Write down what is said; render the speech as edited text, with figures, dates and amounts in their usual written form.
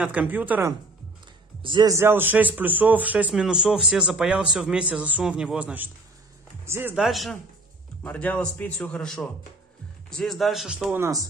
От компьютера. Здесь взял 6 плюсов, 6 минусов, все запаял, все вместе, засунул в него, значит. Здесь дальше, мордяла спит, все хорошо. Здесь дальше что у нас?